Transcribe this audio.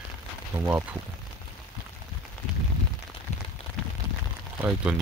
너무 아프고. 아직도.